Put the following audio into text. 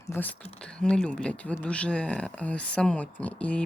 Вас тут не люблять, ви дуже самотні. І